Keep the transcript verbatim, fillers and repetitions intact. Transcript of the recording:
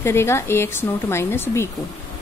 करेगा A x naught minus B को।